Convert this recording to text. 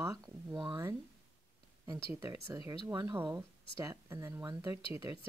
Walk 1 and 2/3. So here's one whole step, and then 1/3, 2/3,